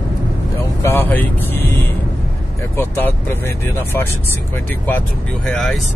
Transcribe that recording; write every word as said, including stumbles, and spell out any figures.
É um carro aí que é cotado para vender na faixa de cinquenta e quatro mil reais.